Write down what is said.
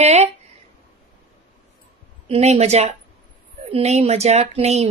है। नहीं मजाक नहीं, मजाक नहीं।